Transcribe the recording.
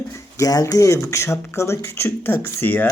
Geldi bu şapkalı küçük taksi ya.